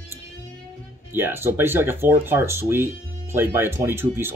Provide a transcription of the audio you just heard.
Yeah, so basically like a four-part suite played by a 22-piece